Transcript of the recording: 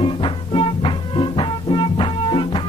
(no speech)